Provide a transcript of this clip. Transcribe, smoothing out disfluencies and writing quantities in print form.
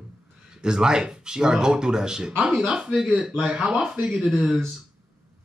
It's life. She gotta go through that shit. I mean, I figured, like, how I figured it is,